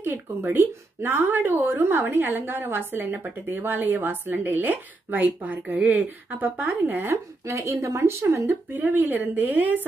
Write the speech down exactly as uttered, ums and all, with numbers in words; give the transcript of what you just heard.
கேட்கும்படி நாடோறும் அவனை அலங்கார வாசல் என்னப்பட்ட தேவாலய வாசலண்டையிலே வைப்பார்கள். அப்ப பாருங்க, இந்த மனுஷன் வந்து பிறவியிலிருந்தே.